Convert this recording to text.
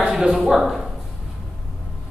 Actually doesn't work.